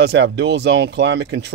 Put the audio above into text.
Does have dual zone climate control.